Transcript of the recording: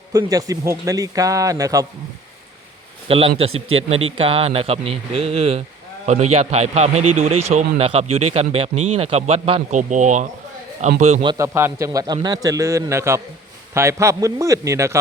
เพิ่งจาก 16 นาฬิกานะครับ กำลังจะ 17 นาฬิกานะครับนี่เด้อขออนุญาตถ่ายภาพให้ได้ดูได้ชมนะครับ อยู่ด้วยกันแบบนี้นะครับ วัดบ้านโกบอ อำเภอหัวตะพานจังหวัดอำนาจเจริญนะครับ ถ่ายภาพมืดๆนี่นะครับ